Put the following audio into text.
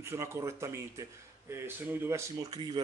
Funziona correttamente. Se noi dovessimo scrivere